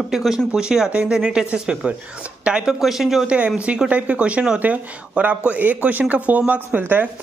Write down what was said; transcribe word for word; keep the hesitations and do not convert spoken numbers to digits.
Fifty question पूछे जाते हैं in the NEET S S paper. Type of question जो होते हैं M C Q type के क्वेश्चन होते हैं और आपको एक क्वेश्चन का फोर मार्क्स मिलता है।